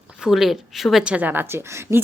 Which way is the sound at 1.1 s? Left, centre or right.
Right.